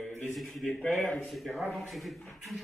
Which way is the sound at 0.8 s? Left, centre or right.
Left.